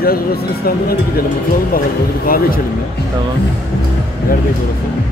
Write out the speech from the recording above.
Biraz orasının standına bir gidelim, oturalım bakalım. Orada bir kahve içelim ya. Tamam. Neredeydi orası?